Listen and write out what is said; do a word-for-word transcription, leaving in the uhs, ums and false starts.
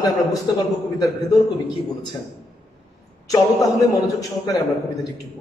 আমরা বুঝতে পারবো কবিতার ভেতর কবি কি বলেছেন। চলো তাহলে মনোযোগ সহকারে আমরা কবিতাটি একটু।